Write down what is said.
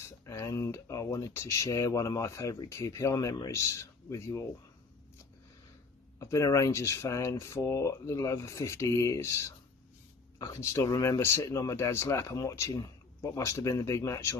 And I wanted to share one of my favourite QPR memories with you all. I've been a Rangers fan for a little over 50 years. I can still remember sitting on my dad's lap and watching what must have been the big match on.